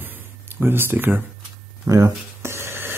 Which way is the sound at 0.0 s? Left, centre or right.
Right.